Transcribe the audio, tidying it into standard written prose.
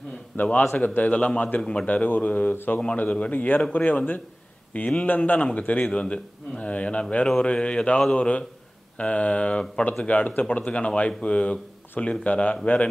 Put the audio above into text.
இந்த வாசகத்தை இதெல்லாம் மாற்றிருக்க மாட்டார். ஒரு சோகமான இது இருக்காட்டு ஏறக்குறைய வந்து இல்லைன்னு தான் நமக்கு தெரியுது வந்து. ஏன்னா வேற ஒரு ஏதாவது ஒரு படத்துக்கு அடுத்த படத்துக்கான வாய்ப்பு சொல்லியிருக்காரா, வேற.